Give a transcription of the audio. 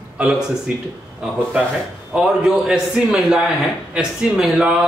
अलग से सीट होता है। और जो एससी महिलाएं हैं, एससी महिला